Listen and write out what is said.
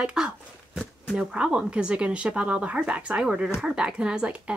Like, oh, no problem, because they're going to ship out all the hardbacks. I ordered a hardback, and I was like,